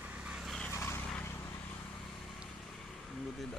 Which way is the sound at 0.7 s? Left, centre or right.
Left.